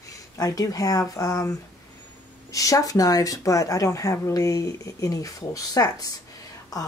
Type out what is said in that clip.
I do have chef knives, but I don't have really any full sets.